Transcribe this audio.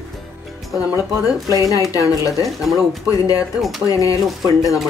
അപ്പോൾ നമ്മളിപ്പോൾ അത് പ്ലെയിൻ ആയിട്ടാണുള്ളത്. നമ്മൾ ഉപ്പ് ഇതിന്റെ അകത്ത് ഉപ്പ് എങ്ങനെയായാലും ഉപ്പുണ്ട് നമ്മൾ.